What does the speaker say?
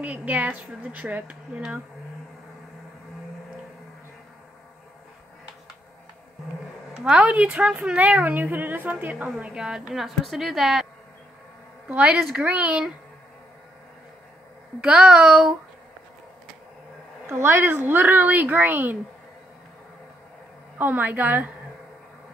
Get gas for the trip, you know. Why would you turn from there when you could have just went the... Oh my god, you're not supposed to do that. The light is green. Go! The light is literally green. Oh my god.